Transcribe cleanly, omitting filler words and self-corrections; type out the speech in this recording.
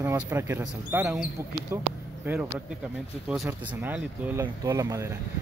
Nada más para que resaltara un poquito, pero prácticamente todo es artesanal y toda la madera.